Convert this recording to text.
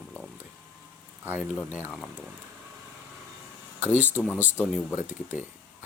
ఉంది, ఆయనలోనే ఆనందం ఉంది. క్రీస్తు మనసుతో నీవు బ్రతికితే.